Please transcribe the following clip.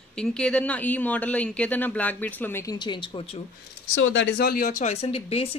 ఇంకేదన్నా ఈ మోడల్లో ఇంకేదన్నా బ్లాక్ బీడ్స్లో మేకింగ్ చేయించుకోవచ్చు. So that is all your choice అండి. బేసిక్.